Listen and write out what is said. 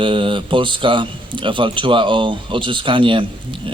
Polska walczyła o odzyskanie.